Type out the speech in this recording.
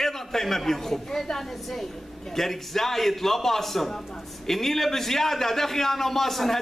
ܥܕܢܐ ܬܝ ܡܒܝܢ ܚܘܒܐ. ܓܪܓ ܙܐܝܕ، ܠܐ ܒܨܪ. ܐܢ ܝܠܗ ܒܙܝܕܐ، ܕܐܟܝ ܐܢܐ ܡܨܢ